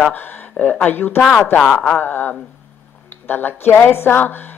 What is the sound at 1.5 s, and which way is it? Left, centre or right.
Speech, centre.